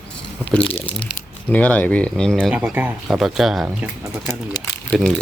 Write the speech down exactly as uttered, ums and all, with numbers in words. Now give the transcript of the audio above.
ก็เป็นเหรียญเนื้ออะไรพี่นี่เนื้อ อาปาก้า อาปาก้า ครับอาปาก้าลงยา เป็นเหรียญ